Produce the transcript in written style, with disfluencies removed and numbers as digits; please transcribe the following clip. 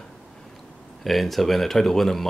And so when I try to open the